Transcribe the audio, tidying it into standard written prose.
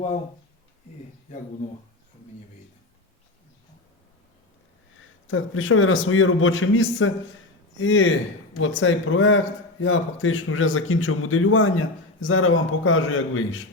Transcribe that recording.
І як воно мені вийде. Так, прийшов я на своє робоче місце, і оцей проект я фактично вже закінчив моделювання. І зараз вам покажу, як вийшло.